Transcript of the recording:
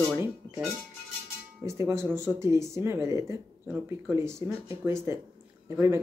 Ok? Queste qua sono sottilissime, vedete? Sono piccolissime e queste le prime.